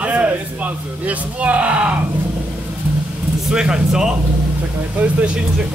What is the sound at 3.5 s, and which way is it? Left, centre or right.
Speech, centre.